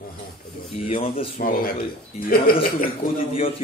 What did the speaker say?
Aha, pa dobro. I onda su, Malo neprijatno. I onda su mi kud idioti.